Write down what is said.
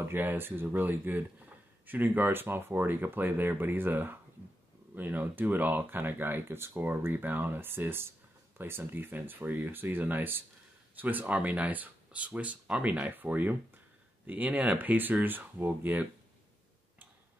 Jazz, who's a really good shooting guard, small forward. He could play there, but he's a, do it all kind of guy. He could score, rebound, assist, play some defense for you. So he's a nice Swiss Army knife for you. The Indiana Pacers will get